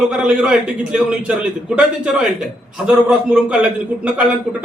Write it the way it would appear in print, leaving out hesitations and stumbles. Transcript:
करायला की रॉयल्टी घेतली का म्हणून विचारले ते. कुठं आहे त्यांच्या रॉयल्टी? हजारो ब्रास मुरुम काढला त्यांनी, कुठनं काढला आणि कुठं?